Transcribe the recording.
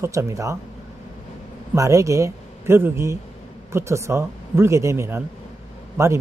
소자입니다. 말에게 벼룩이 붙어서 물게 되면은 말이.